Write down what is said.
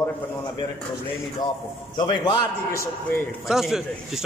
Per non avere problemi dopo. Dove guardi che sono qui? Fa niente. Ci.